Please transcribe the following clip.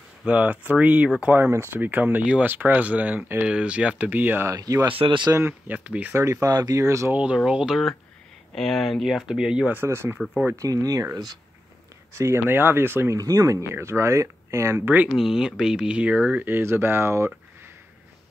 The three requirements to become the U.S. president is you have to be a U.S. citizen, you have to be 35 years old or older, and you have to be a U.S. citizen for 14 years. See, and they obviously mean human years, right? And Brittany, baby here, is about